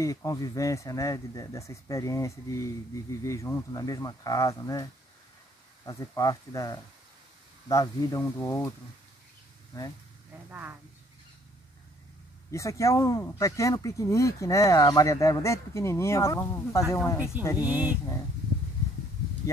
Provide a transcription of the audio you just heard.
Convivência, né? Dessa experiência de viver junto na mesma casa, né? Fazer parte da vida um do outro, né? Verdade. Isso aqui é um pequeno piquenique, né? A Maria Débora, desde pequenininha, vamos fazer uma experiência, né?